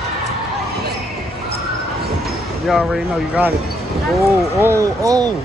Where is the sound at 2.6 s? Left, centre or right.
Centre.